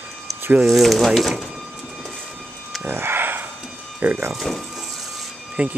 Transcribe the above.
It's really, really light. Here we go. Pinky.